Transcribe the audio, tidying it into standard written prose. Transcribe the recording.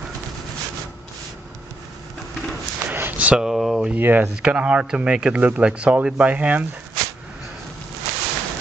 So yes, it's kind of hard to make it look like solid by hand.